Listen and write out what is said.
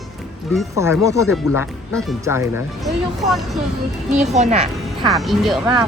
Deep fry หม้อทอดเทมปุระน่าสนใจนะ เฮ้ยทุกคนคือมีคนอะถามอิงเยอะมาก